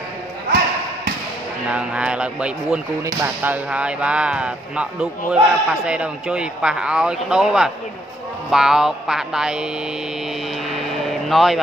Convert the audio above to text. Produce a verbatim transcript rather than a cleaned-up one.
ហ្នឹងហើយឥឡូវបីបួនគូនេះបាទទៅហើយបាទថ្នាក់ឌុកមួយបាទប៉ាសេដល់ជួយប៉ះឲ្យកដោបាទបោកប៉ះដៃណយ។